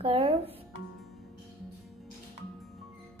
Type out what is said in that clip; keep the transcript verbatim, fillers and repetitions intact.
Curve.